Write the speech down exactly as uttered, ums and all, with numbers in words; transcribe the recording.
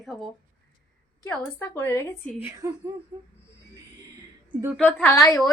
খাবো। কি অবস্থা করে রেখেছি, দুটো থালায়। ওই।